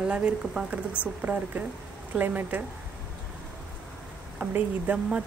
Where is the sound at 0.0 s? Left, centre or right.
Centre.